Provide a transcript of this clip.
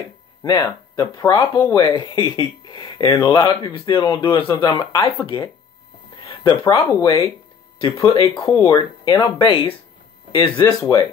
Now, the proper way, and a lot of people still don't do it sometimes, I forget. The proper way to put a chord in a bass is this way.